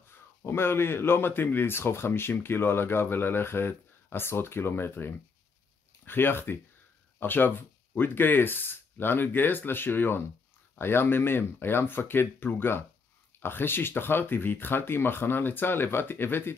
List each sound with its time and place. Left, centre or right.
0.1 s speech: left